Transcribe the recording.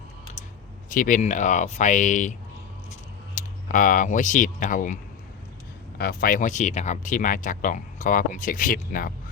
ที่เป็นไฟ หัวฉีดนะครับผม ไฟหัวฉีดนะครับ ที่มาจากกล่องเขาว่าผมเช็คผิดนะครับ